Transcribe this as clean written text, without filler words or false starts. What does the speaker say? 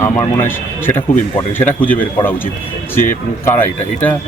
আমার মনে হয় সেটা খুব ইম্পর্টেন্ট, সেটা খুঁজে বের করা উচিত যে কারা এটা।